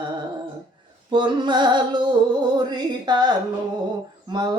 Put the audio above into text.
Ponnaluri Hanu.